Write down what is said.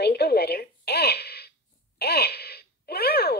The letter S. S. Wow!